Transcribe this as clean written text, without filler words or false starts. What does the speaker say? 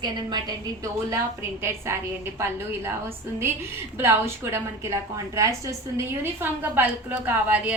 అనమాట అండి. డోలా ప్రింటెడ్ శారీ అండి. పళ్ళు ఇలా వస్తుంది, బ్లౌజ్ కూడా మనకి ఇలా కాంట్రాస్ట్ వస్తుంది. యూనిఫామ్ గా బల్క్ లో కావాలి.